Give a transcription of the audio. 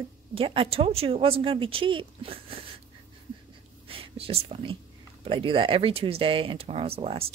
Yeah, I told you it wasn't going to be cheap. It's just funny. But I do that every Tuesday, and tomorrow's the last.